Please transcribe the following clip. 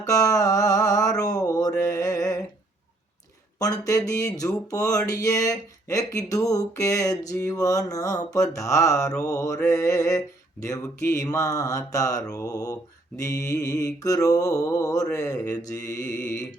કારો રે. પણ તે દી ઝૂંપડીએ એ કીધું કે જીવન પધારો રે, દેવકી માં તારો દીકરો રે જી.